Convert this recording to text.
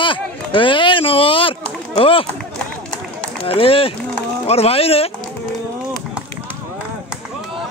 ଏକ ନମ୍ବର। ଓ, ଆରେ, ମୋର୍ ଭାଇ ରେ।